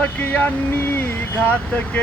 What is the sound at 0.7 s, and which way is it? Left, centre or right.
Speech, left.